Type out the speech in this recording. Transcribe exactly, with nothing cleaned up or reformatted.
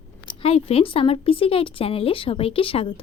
Hi friends, আমার পিসি guide চ্যানেলে সবাইকে স্বাগত।